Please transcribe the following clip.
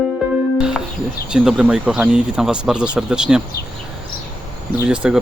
Dzień dobry moi kochani, witam Was bardzo serdecznie.